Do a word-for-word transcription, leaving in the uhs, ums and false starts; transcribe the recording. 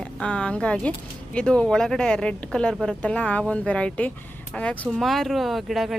ಹಂಗಾಗಿ ಇದು ಒಳಗಡೆ ರೆಡ್ ಕಲರ್ ಬರುತ್ತಲ್ಲ, ಆ ಒಂದು ವೆರೈಟಿ. ಹಾಗಾಗಿ ಸುಮಾರು ಗಿಡಗಳು.